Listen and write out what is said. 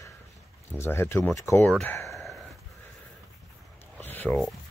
Because I had too much cord. So